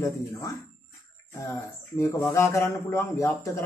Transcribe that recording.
තියෙනවා. මේක වගා කරන්න පුළුවන්, ව්‍යාප්ත.